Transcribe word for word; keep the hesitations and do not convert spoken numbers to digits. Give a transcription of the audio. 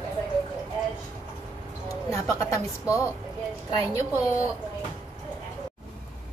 Napakatamis po. Try nyo po.